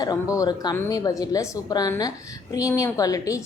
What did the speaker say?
ரொம்ப ஒரு கம்மி பட்ஜெட்டில் சூப்பரான ப்ரீமியம் குவாலிட்டி.